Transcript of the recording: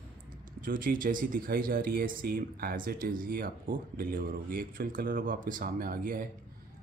जो चीज़ जैसी दिखाई जा रही है same as it is ही आपको डिलीवर होगी। एक्चुअल कलर अब आपके सामने आ गया है।